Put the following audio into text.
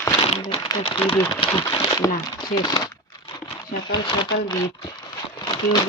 আর একটা কি দেখছি না, শেষ। সকাল সকাল গিফট কেউ।